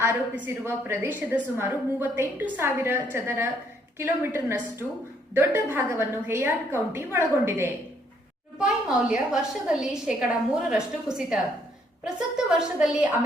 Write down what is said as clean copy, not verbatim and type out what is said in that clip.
ಆರೋಪಿಸಿರುವ ಪ್ರದೇಶದ ಸುಮಾರು 38,000 ಚದರ ಕಿಲೋಮೀಟರ್ನಷ್ಟು ದೊಡ್ಡ ಭಾಗವನ್ನು ಹೇಯಾನ್ ಕೌಂಟಿ ಒಳಗೊಂಡಿದೆ. ರೂಪಾಯಿ ಮೌಲ್ಯ ವರ್ಷದಲ್ಲಿ 3%ರಷ್ಟು ಕುಸಿತ. ಪ್ರಸಕ್ತ ವರ್ಷದಲ್ಲಿ.